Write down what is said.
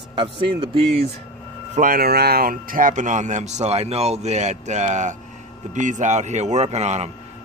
I've seen the bees flying around tapping on them, so I know that the bees out here working on them.